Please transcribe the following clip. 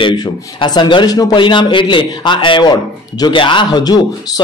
રહ્યું છું. આ સંઘર્ષનું પરિણામ એટલે આ એવોર્ડ. જો કે આ હજુ.